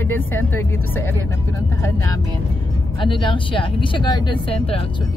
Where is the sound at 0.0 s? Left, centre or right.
Centre.